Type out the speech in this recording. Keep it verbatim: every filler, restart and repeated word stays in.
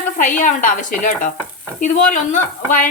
Fry ആവേണ്ട ആവശ്യമില്ല കേട്ടോ. ഇതുപോലൊന്ന് വഴ.